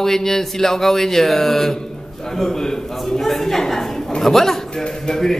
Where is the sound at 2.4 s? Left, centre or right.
Centre.